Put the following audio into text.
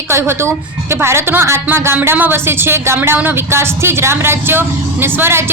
કહ્યું હતું કે ભારતનો આત્મા ગામડામાં વસે છે. ગામડાઓનો વિકાસથી જ રામરાજ્ય અને સ્વરાજ્ય.